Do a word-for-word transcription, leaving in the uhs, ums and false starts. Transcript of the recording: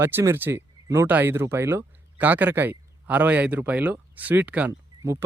పచ్చిమిర్చి నూట ఐదు రూపాయలు, కాకరకాయ అరవై ఐదు రూపాయలు, స్వీట్ కార్న్ ముప్పై.